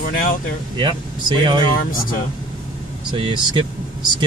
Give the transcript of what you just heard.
We're now they're Yep. See how waving their arms to. So you skip.